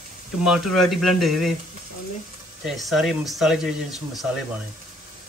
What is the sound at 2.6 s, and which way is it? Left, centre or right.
Speech, centre.